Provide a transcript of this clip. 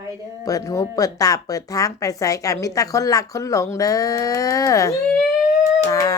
เปิดหูเปิดตาเปิดทางไปใส่กันมีแต่คนรักคนหลงเด้อ จ้า